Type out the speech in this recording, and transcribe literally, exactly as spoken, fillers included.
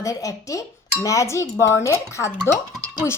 একটি ম্যাজিক বর্ণের খাদ্য। পুঁই।